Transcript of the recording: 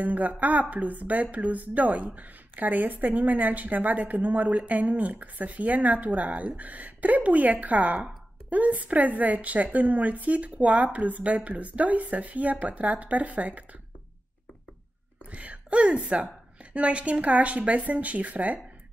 Lângă A plus B plus 2, care este nimeni altcineva decât numărul n mic, să fie natural, trebuie ca 11 înmulțit cu A plus B plus 2 să fie pătrat perfect. Însă, noi știm că A și B sunt cifre.